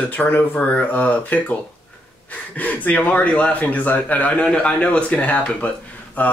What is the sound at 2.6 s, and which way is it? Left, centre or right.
Speech, centre.